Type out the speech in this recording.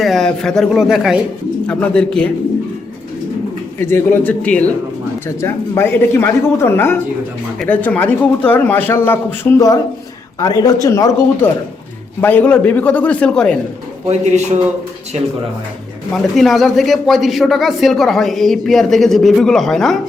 ফেদারগুলো দেখাই আপনাদেরকে। এই যে এগুলো হচ্ছে টেল। আচ্ছা আচ্ছা ভাই, এটা কি মাদি কবুতর না? জি, ওটা মাদি। এটা হচ্ছে মাদি কবুতর, মাশাআল্লাহ খুব সুন্দর। আর এটা হচ্ছে নর কবুতর। ভাই, এগুলোর বেবি কত করে সেল করেন? 3500 সেল করা হয়। মানে 3000 থেকে 3500 টাকা সেল করা হয় এই পেয়ার থেকে যে বেবিগুলো হয় না।